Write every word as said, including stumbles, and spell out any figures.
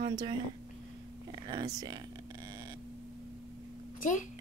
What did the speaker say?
One's right here. Here, let me see. See?